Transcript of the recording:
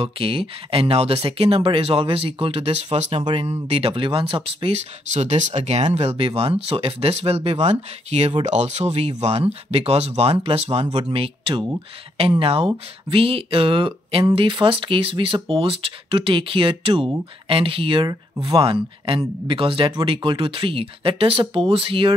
Okay, and now the second number is always equal to this first number in the W1 subspace. So this again will be 1. So if this will be 1, here would also be 1, because 1 plus 1 would make 2. And now we, in the first case, we supposed to take here 2 and here 1, and because that would equal to 3. Let us suppose here